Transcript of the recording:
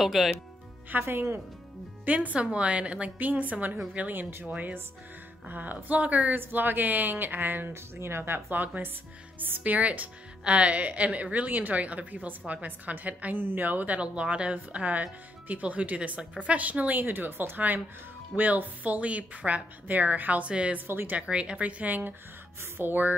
So good. Having been someone and like being someone who really enjoys vloggers, vlogging, and you know, that Vlogmas spirit, and really enjoying other people's Vlogmas content, I know that a lot of people who do this like professionally, who do it full time, will fully prep their houses, fully decorate everything for